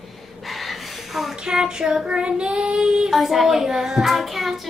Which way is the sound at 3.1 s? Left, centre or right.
Centre.